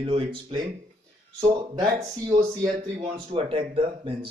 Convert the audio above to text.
Below its plane. So that COCH3 wants to attack the benzene.